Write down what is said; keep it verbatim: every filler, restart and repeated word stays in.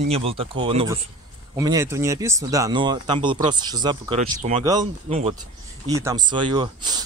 Не было такого, ну вот, у меня этого не написано, да, но там было просто, что Заппа, короче, помогал, ну вот, и там свое.